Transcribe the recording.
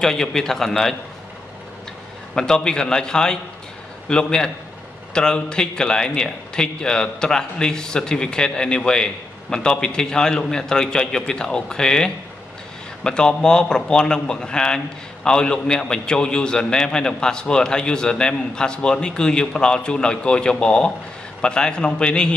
ចុចយកពាក្យថា connect។ បន្ទាប់ពី connect ហើយលោកអ្នកត្រូវ tick កន្លែងនេះ tick trust this certificate anyway។ បន្ទាប់ពី tick ហើយលោកអ្នកត្រូវចុចយកពាក្យថា OK។ បន្ទាប់មកប្រព័ន្ធនឹងបង្ហាញឲ្យលោកអ្នកបញ្ចូល username ហើយនិង password ហើយ username និង password នេះគឺយើងផ្ដល់ជូនដោយគ.ជ.បប៉ុន្តែក្នុងពេលនេះ។